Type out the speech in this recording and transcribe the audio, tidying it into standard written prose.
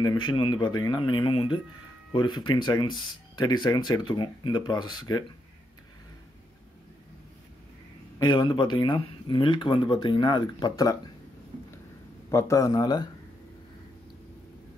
இந்த மிஷின் வந்து பார்த்திங்கன்னா மினிமம் வந்து ஒரு 15 செகண்ட்ஸ் 30 செகண்ட்ஸ் எடுத்துக்கும் இந்த ப்ராசஸ்க்கு. இதை வந்து பார்த்திங்கன்னா மில்க் வந்து பார்த்திங்கன்னா அதுக்கு பத்தாதனால.